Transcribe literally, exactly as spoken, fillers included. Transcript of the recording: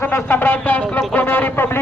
Samrat dance club Gonewadi public.